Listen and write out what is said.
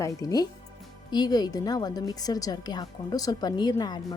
ಇದ್ದೀನಿ. ಈಗ ಇದನ್ನು ಒಂದು ಮಿಕ್ಸರ್ ಜಾರ್ಗೆ ಹಾಕ್ಕೊಂಡು ಸ್ವಲ್ಪ ನೀರನ್ನ ಆ್ಯಡ್.